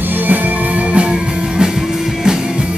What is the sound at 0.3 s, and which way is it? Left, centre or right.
Music, right.